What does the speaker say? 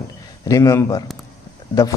Remember, the